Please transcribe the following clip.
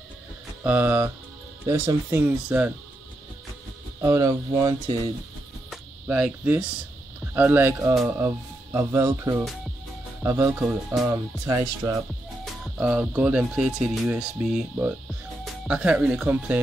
There's some things that I would have wanted, like this. I would like a Velcro tie strap, a golden plated USB, but I can't really complain.